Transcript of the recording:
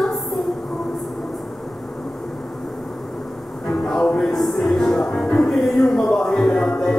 Não sei como. Talvez seja porque nenhuma barreira.